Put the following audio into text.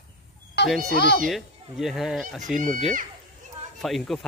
Friends ये देखिए, ये हैं असील मुर्गे। इनको।